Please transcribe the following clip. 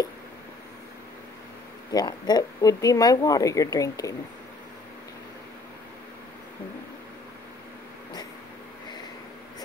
Yeah, that would be my water you're drinking.